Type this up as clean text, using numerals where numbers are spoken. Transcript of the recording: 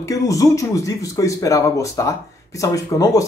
Porque nos últimos livros que eu esperava gostar, principalmente porque eu não gostava.